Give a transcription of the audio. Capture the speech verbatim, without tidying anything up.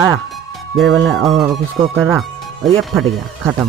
आया ग्रेवल ने और उसको करा और ये फट गया, खत्म।